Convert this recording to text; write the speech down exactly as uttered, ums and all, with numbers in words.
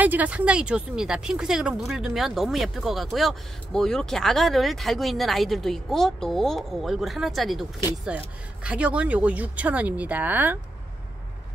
사이즈가 상당히 좋습니다. 핑크색으로 물을 두면 너무 예쁠 것 같고요. 뭐 요렇게 아가를 달고 있는 아이들도 있고 또 얼굴 하나짜리도 그렇게 있어요. 가격은 요거 육천 원입니다.